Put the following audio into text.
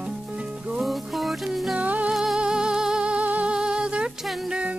Go court another tender.